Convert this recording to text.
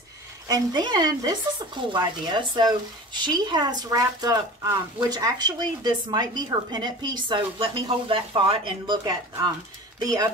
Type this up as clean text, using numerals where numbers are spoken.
And then this is a cool idea. So she has wrapped up, which actually this might be her pennant piece. So let me hold that thought and look at the